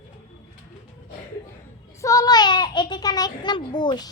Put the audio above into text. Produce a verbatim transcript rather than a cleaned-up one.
চলো, এ- এখানে একটা বস।